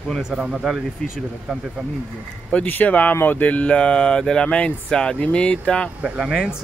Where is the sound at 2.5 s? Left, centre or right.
Left.